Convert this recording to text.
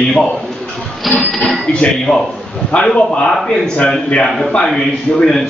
一后，一前一后。它如果把它变成两个半圆形，就变成。